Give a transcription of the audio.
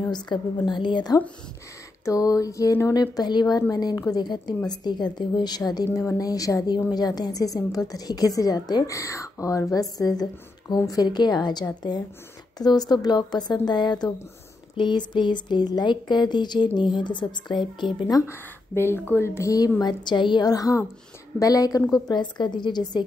उसका भी बना लिया था। तो ये इन्होंने पहली बार मैंने इनको देखा इतनी मस्ती करते हुए शादी में, वरना ये शादियों में जाते हैं ऐसे सिंपल तरीके से जाते हैं और बस घूम फिर के आ जाते हैं। तो दोस्तों ब्लॉग पसंद आया तो please please please like कर दीजिए, नहीं है तो सब्सक्राइब किए बिना बिल्कुल भी मत जाइए। और हाँ, बेल आइकन को प्रेस कर दीजिए जिससे।